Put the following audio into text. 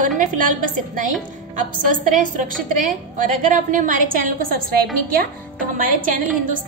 खबर में फिलहाल बस इतना ही। आप स्वस्थ रहें, सुरक्षित रहें और अगर आपने हमारे चैनल को सब्सक्राइब नहीं किया तो हमारे चैनल हिंदुस्तान।